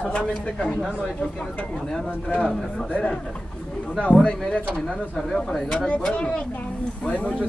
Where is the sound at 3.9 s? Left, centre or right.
Left.